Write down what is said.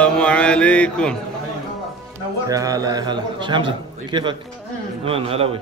عليكم. يا هلا يا هلا. شيخ حمزة، كيفك؟ أمان هلاوي.